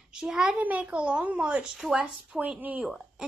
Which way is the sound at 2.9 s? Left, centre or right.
Centre.